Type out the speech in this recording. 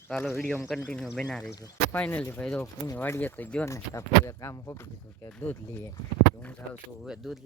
ચાલો, video continue બના રહીશું. ફાઇનલી ભાઈ, તો કોઈની વાડીએ તો ગયો ને, તો આપણે કામ સોંપી દીધું કે દૂધ લઈએ. તો હું જાઉં છું હવે દૂધ.